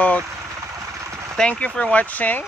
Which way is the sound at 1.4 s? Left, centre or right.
Centre.